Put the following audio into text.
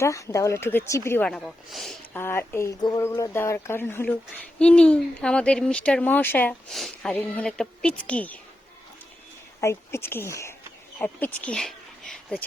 দেওয়ালে ঠুকে চিপড়ি বানাবো। আর এই গোবরগুলো দেওয়ার কারণ হলো ইনি আমাদের মিস্টার মহাশয়া, আর ইনি হলো একটা পিচকি, I পিচকি, I পিচকি। তো।